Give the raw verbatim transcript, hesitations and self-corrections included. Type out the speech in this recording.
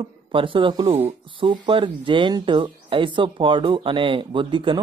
పరిశోధకులు super giant ఐసోపాడు అనే బొద్దింకను.